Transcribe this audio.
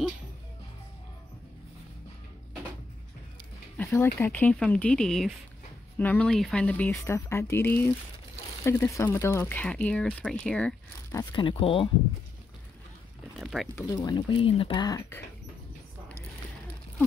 I feel like that came from dd's. Normally you find the bee stuff at dd's. Look at this one with the little cat ears right here. That's kind of cool. Got that bright blue one way in the back.